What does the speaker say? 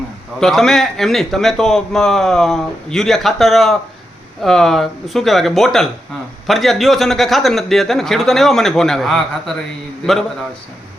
તો તમે એમ નહીં, તમે તો યુરિયા ખાતર શું કહેવાય કે બોટલ ફરજિયાત દ્યો છો ને કે ખાતર નથી દેતા ને ખેડૂતોને એવા મને ફોન આવે છે. હા, ખાતર બરોબર. ખાતર આવે છે.